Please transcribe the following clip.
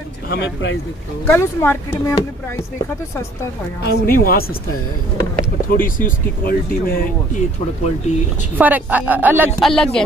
हमें प्राइस देखता हूँ। कल उस मार्केट में हमने प्राइस देखा तो सस्ता था यहाँ। नहीं, वहाँ सस्ता है, पर थोड़ी सी उसकी क्वालिटी में ये थोड़ा क्वालिटी अच्छी है। फर्क अलग अलग है।